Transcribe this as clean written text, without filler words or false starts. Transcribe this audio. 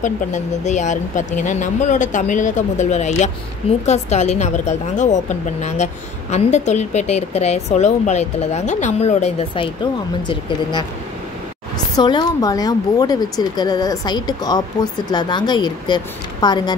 Open பண்ணது வந்து யாருன்னு பார்த்தீங்கன்னா நம்மளோட தமிழக முதல்வர் ஐயா மு.க. ஸ்டாலின் அவர்கள் தாங்க ஓப்பன் பண்ணாங்க. அந்த தொழிற்பேட்டை இருக்கிற சொலவம்பாளையத்தில் தாங்க நம்மளோட இந்த சைட்டும் அமைஞ்சிருக்குதுங்க. சொலவம்பாளையம் போர்டு வச்சிருக்கிற சைட்டுக்கு ஆப்போசிட்டில் தாங்க இருக்குது. பாருங்கள்.